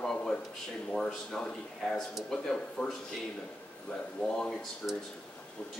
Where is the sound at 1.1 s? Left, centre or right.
Centre.